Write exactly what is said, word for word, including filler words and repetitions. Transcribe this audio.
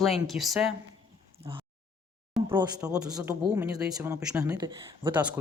Ленькі, все. Просто от за добу, мені здається, воно почне гнити. Витаскую.